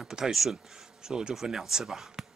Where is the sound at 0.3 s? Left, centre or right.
Centre.